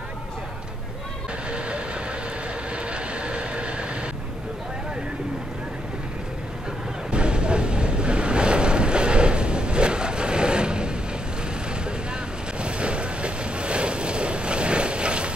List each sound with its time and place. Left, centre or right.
2.7 s vehicle: right
7.1 s waves: right
12.5 s vehicle: right